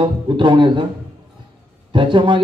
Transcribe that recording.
उतरवण्याचा. त्याच्या मागे.